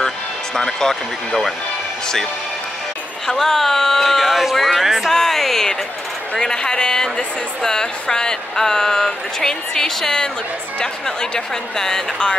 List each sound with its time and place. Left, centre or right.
0.6 s a woman's voice: centre
3.3 s speech: centre
5.1 s a sound: centre
6.3 s a woman's voice: centre